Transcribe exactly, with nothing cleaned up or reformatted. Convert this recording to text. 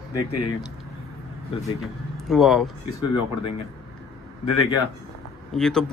देखते जाइए, बस देखिए। वाह, इस पे भी ऑफर देंगे, दे दे क्या? ये तो।